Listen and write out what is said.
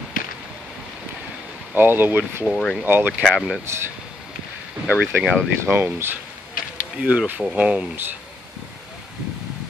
All the wood flooring, all the cabinets, everything out of these homes. Beautiful homes.